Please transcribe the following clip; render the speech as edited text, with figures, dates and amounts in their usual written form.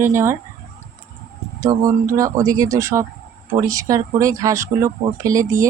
নেওয়ার। তো বন্ধুরা, ওদিকে তো সব পরিষ্কার করে ঘাসগুলো ফেলে দিয়ে।